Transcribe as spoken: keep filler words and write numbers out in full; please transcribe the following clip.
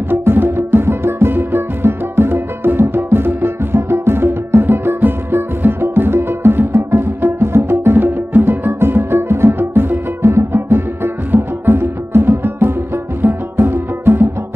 (no speech)